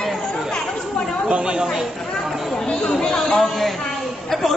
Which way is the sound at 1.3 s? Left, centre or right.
Right.